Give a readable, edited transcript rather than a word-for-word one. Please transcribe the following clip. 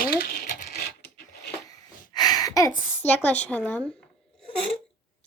Evet, yaklaşalım.